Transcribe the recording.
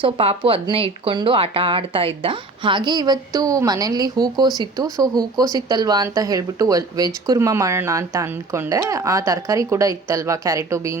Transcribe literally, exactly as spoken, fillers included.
So ಪಾಪು ಅದನ್ನೇ ಇಟ್ಕೊಂಡು ಆಟ ಆಡ್ತಾ ಇದ್ದ. ಹಾಗೆ ಇವತ್ತು ಮನೆಯಲ್ಲಿ ಹೂಕೋಸಿತ್ತು. ಸೊ ಹೂಕೋಸಿತ್ತಲ್ವಾ ಅಂತ ಹೇಳ್ಬಿಟ್ಟು ವೆಜ್ ಕುರ್ಮ ಮಾಡೋಣ ಅಂತ ಅಂದ್ಕೊಂಡೆ. ಆ ತರಕಾರಿ ಕೂಡ ಇತ್ತಲ್ವಾ, ಕ್ಯಾರೆಟು, ಬೀನ್ಸ್.